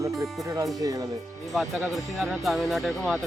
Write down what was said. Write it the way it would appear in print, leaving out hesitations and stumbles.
ട്രിപ്പിട്ടിട്ടാണ് ചെയ്യണത്. ഈ വത്തക്ക കൃഷി എന്ന് പറഞ്ഞാൽ തമിഴ്നാട്ടിലേക്ക് മാത്രമേ.